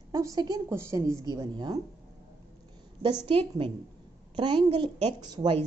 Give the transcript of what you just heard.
Now second question is given here. The statement triangle XYZ.